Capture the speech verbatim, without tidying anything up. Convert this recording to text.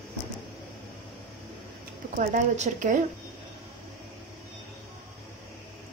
இப்போ கடாய் வச்சுருக்கேன்.